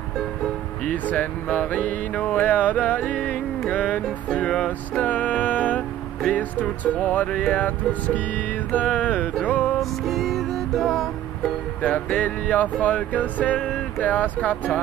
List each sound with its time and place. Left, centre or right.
0.8 s speech: centre
3.7 s music: centre
6.3 s speech: left
9.8 s music: centre
11.8 s speech: centre